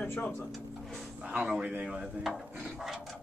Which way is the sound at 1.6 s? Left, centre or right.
Right.